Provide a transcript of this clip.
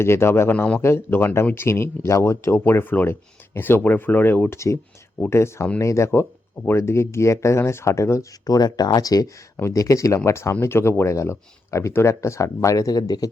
যেতে হবে এখন আমাকে, দোকানটা আমি চিনি, যাবো হচ্ছে ওপরের ফ্লোরে। এসে ওপরের ফ্লোরে উঠছি, উঠে সামনেই দেখো ওপরের দিকে গিয়ে একটা এখানে শার্টেরও স্টোর একটা আছে, আমি দেখেছিলাম, বাট সামনে চোখে পড়ে গেল। আর ভিতরে একটা শার্ট বাইরে থেকে দেখে।